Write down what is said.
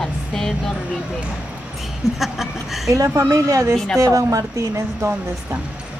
Salcedo Rivera. ¿Y la familia de Esteban Martínez dónde está?